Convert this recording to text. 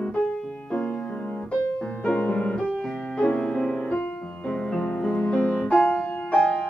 (no speech)